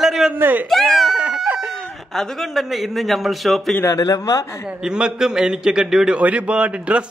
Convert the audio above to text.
വന്ന്. അതുകൊണ്ട് തന്നെ ഇന്ന് നമ്മൾ ഷോപ്പിങ്ങിലാണ് അല്ലമ്മ. ഇമ്മക്കും എനിക്കൊക്കെ ഡ്യൂട്ടി ഒരുപാട് ഡ്രസ്.